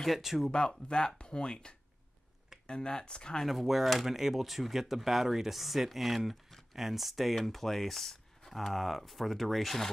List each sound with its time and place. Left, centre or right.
0.0 s speech: centre
0.5 s speech: left
3.4 s speech: centre